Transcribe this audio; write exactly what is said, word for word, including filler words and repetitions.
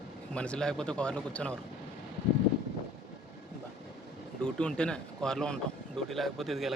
మనిషి లేకపోతే కారులో కూర్చునేవారు. డ్యూటీ ఉంటేనే కారులో ఉంటాం, డ్యూటీ లేకపోతే ఇది.